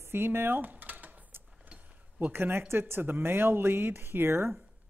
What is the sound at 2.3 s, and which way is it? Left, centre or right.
Speech, right.